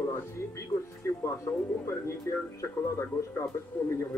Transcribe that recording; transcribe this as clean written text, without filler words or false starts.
Kolacji, bigos z kiełbasą, pumpernikiel, czekolada gorzka, bezpłomieniowy.